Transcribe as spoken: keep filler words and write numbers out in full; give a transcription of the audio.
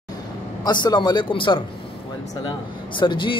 अस्सलाम वालेकुम सर। वालेकुम सलाम। सर जी।